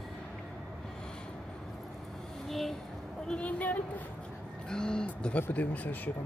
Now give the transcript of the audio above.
Ні, не надо. Давай подивимося, що там.